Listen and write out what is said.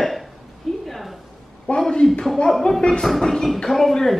He got us. Why would he put? What makes him think he can come over there and